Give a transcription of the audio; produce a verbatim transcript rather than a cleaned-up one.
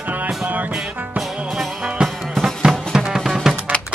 I bargained for.